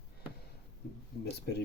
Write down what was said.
Без.